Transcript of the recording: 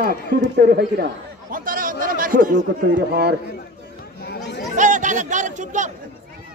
সুযোগ তৈরি হয় কিনা, সুযোগ তৈরি হওয়ার।